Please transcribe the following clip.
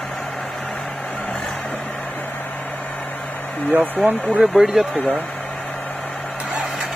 F1 पूरे बैठ जाते।